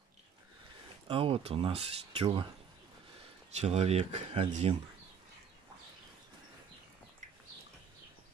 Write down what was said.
А вот у нас еще человек один.